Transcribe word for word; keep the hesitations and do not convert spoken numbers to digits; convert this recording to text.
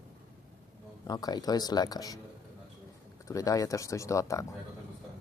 Okej, to jest lekarz, który daje też coś do ataku.